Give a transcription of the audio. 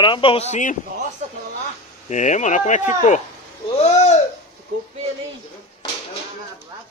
Caramba, Russinho. Nossa, aquela lá. É, mano, olha como é que ficou. Ficou pelo, hein?